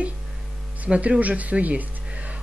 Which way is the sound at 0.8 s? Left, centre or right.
Right.